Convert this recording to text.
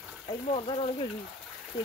അതിന് മോന്ത നല്ലോണം കഴുകു.